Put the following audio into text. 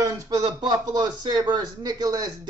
For the Buffalo Sabres, Nicolas.